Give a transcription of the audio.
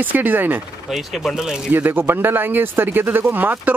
इसके डिजाइन है भाई, इसके बंडल आएंगे। ये देखो बंडल आएंगे इस तरीके से। देखो मात्र।